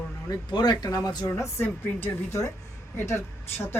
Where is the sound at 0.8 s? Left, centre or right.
Left.